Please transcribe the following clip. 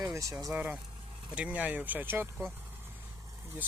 Зараз рівняю вже чітко.